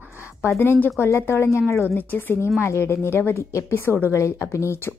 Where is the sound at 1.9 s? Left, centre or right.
Left.